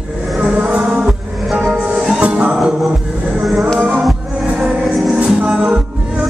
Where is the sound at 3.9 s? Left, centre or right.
Centre.